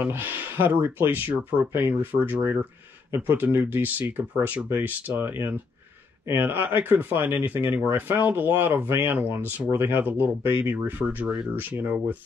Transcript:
On how to replace your propane refrigerator and put the new DC compressor based in. And I couldn't find anything anywhere. I found a lot of van ones where they have the little baby refrigerators, you know, with